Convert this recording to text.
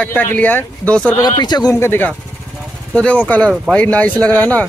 Backpack लिया है 200 रुपये का, पीछे घूम के दिखा तो देखो कलर भाई नाइस लग रहा है ना।